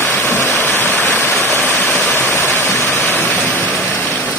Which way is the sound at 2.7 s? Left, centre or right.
Left.